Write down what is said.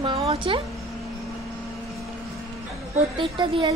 মাও আছে। প্রত্যেকটা দেয়ালে।